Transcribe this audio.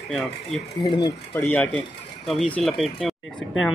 आप, ये पेड़ में पड़ी आके, तो अभी इसे लपेटते हैं। देख सकते हैं हम।